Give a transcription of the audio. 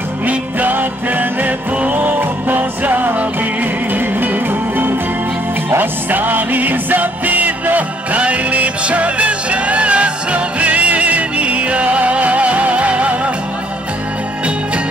Nikdar te ne bom pozabil. Ostani za vedno najlepša dežela Slovenija.